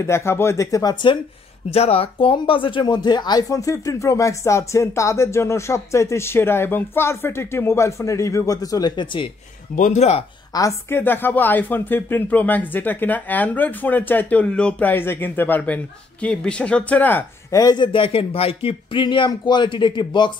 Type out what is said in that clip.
দেখাবো। দেখতে পাচ্ছেন, যারা কম বাজেটের মধ্যে iPhone 15 pro max চাচ্ছেন তাদের জন্য সবচাইতে সেরা এবং পারফেক্ট একটি মোবাইল ফোনের রিভিউ করতে চলে এসেছি। বন্ধুরা, আজকে দেখাবো iPhone 15 pro max, যেটা কিনা অ্যান্ড্রয়েড ফোনের চাইতেও লো প্রাইসে কিনতে পারবেন। কি বিশ্বাস হচ্ছে না? এই যে দেখেন ভাই, কি প্রিমিয়াম কোয়ালিটির একটি বক্স।